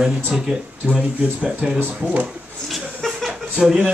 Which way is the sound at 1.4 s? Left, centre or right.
Right.